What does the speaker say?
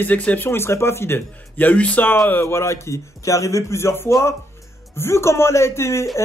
Exceptions, il serait pas fidèle. Il y a eu ça, voilà, qui est arrivé plusieurs fois. Vu comment elle a été.